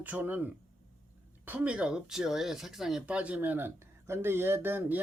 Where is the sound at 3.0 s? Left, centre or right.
Centre.